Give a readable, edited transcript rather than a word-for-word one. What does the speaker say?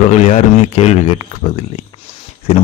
அவர்கள் யாருமே கேள்வி கேட்பதில்லை.